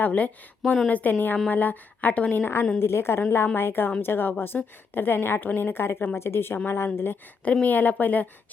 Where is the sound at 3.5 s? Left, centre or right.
Left.